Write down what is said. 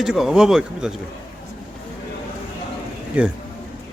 사이즈가 어마어마하게 큽니다, 지금. 예.